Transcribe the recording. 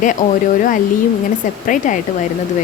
ഓരോരോ അല്ലിയും ഇങ്ങനെ സെപ്പറേറ്റ് ആയിട്ട് വരുന്നത് വരെ.